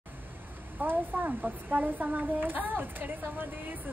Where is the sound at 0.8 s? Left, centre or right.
Right.